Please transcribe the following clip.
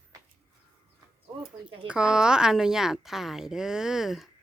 โอ้เพิ่นก็เฮ็ด ขออนุญาตถ่ายเด้อ